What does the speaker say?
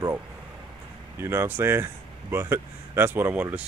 Broke. You know what I'm saying? But that's what I wanted to